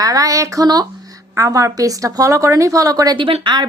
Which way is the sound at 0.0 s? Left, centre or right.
Right.